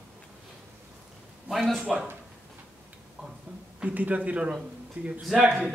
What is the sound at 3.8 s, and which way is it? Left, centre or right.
A man's voice, right.